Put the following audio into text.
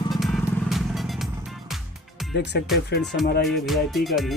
देख सकते हैं फ्रेंड्स हमारा ये VIP का भी।